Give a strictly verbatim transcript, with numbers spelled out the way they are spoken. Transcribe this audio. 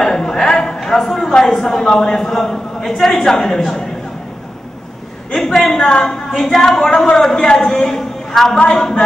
கூட ரசூலுல்லாஹி ஸல்லல்லாஹு அலைஹி வஸல்லம் எச்சரிச்சாங்க இந்த விஷயம். இப்ப என்ன, ஹிஜாப் உடம்புல ஒட்டியாச்சு, ஹபாய்.